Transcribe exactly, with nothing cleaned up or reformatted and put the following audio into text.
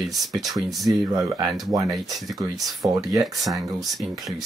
Between zero and one eighty degrees for the X angles inclusive.